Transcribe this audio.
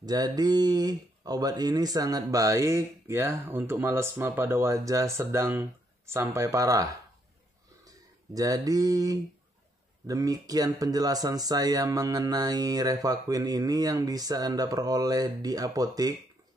Jadi obat ini sangat baik ya untuk melasma pada wajah sedang sampai parah. Jadi demikian penjelasan saya mengenai Refaquin ini yang bisa Anda peroleh di apotik.